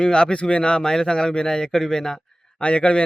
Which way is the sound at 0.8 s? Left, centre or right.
Left.